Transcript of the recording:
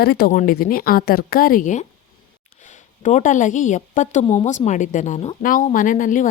ತೊಗೊಂಡಿದ್ದೀನಿ. ಆ ತರಕಾರಿಗೆ ಟೋಟಲಾಗಿ 70 ಮೋಮೋಸ್ ಮಾಡಿದ್ದೆ ನಾನು. ನಾವು ಮನೆಯಲ್ಲಿ.